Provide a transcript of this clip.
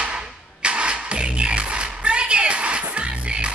Kick it, break it, smash it.